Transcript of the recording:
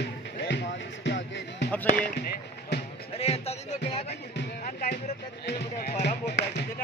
अब सही है। अरे।